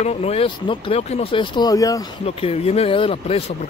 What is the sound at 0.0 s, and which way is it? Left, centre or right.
Speech, left.